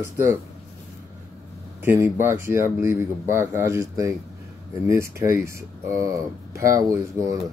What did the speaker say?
Up. Can he box? Yeah, I believe he can box. I just think in this case, power is going to.